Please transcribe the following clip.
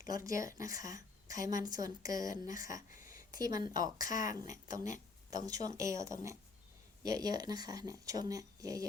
ลดเยอะนะคะ ไขมันส่วนเกินนะคะ ที่มันออกข้างเนี่ยตรงเนี้ยตรงช่วงเอวตรงเนี้ย เยอะๆนะคะเนี่ยช่วงเนี้ยเยอะๆ